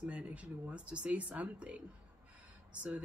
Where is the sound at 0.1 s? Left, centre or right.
Centre.